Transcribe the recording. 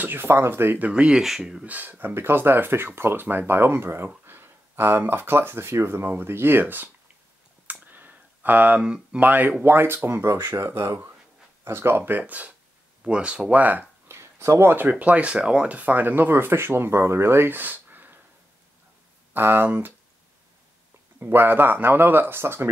Such a fan of the reissues, and because they're official products made by Umbro, I've collected a few of them over the years. My white Umbro shirt, though, has got a bit worse for wear. So I wanted to replace it. I wanted to find another official Umbro release and wear that. Now I know that's going to be